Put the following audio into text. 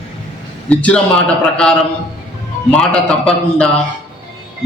ఇచ్చిన మాట ప్రకారం మాట తప్పకుండా.